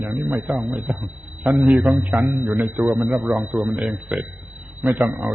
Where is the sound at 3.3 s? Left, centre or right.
Centre.